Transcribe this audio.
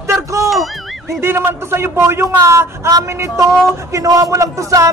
Order ko! Hindi naman to sa'yo, Boyong ah! Amin ito! Kinuha mo lang to sa